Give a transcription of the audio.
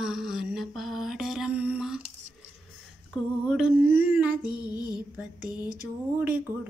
పాడరమ్మ. కూడున్నది పతి చూడి.